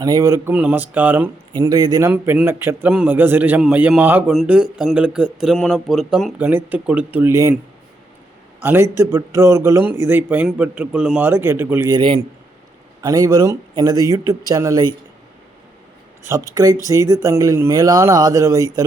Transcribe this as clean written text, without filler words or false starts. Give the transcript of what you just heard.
அனைவருக்கும் நமஸ்காரம். இன்றைய தினம் பெண் நட்சத்திரம் மிருகசிரிஷம் மையமாக கொண்டு தங்களுக்கு திருமண பொருத்தம் கணித்து கொடுத்துள்ளேன். அனைத்து பெற்றோர்களும் இதை பயன்பெற்றுக் கொள்ளுமாறு கேட்டுக்கொள்கிறேன். அனைவரும் எனது யூடியூப் சேனலை சப்ஸ்கிரைப் செய்து தங்களின் மேலான ஆதரவை.